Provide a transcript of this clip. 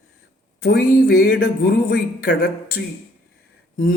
பொய் வேட குருவைக் கழற்றி.